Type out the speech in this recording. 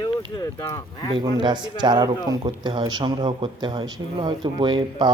বেগুন গাছ চারা রোপণ করতে হয়, সংগ্রহ করতে হয়, সেগুলো হয়তো বইয়ে পাওয়া।